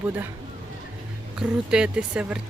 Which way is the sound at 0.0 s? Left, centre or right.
Centre.